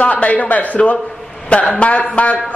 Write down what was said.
ដីហ្នឹងបែបស្រួលតែបើក។